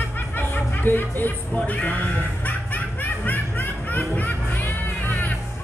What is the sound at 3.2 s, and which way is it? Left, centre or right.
Music, left.